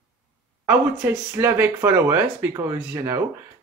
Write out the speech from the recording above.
I would say Slavic followers, because, you know,